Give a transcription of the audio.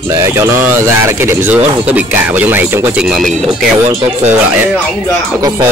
Để cho nó ra cái điểm giữa, không có bị cạ vào trong này trong quá trình mà mình đổ keo có khô lại, nó có khô.